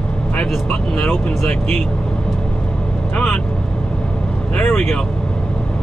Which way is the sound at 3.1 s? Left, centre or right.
Left.